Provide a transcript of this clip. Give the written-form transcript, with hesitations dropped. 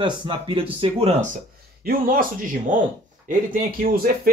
Na pilha de segurança. E o nosso Digimon, ele tem aqui os efeitos.